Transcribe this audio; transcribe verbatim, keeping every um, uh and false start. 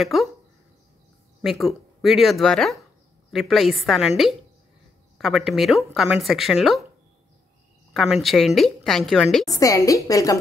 మీకు వీడియో ద్వారా రిప్లై ఇస్తానండి. కాబట్టి మీరు కామెంట్ సెక్షన్లో కామెంట్ చేయండి. Thank you అండి. నమస్తే అండి, welcome.